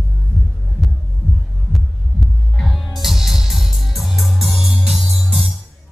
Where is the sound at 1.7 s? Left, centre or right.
Centre.